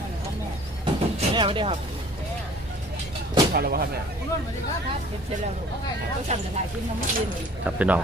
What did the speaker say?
แม่ไม่ได้ครับ ครับแล้วครับแม่ ครับพี่น้อง